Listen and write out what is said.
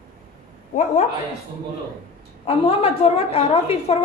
What? Muhammad for what? Rafi for.